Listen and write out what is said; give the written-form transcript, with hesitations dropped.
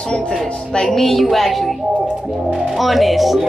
Song to this. Like me and you actually. On this.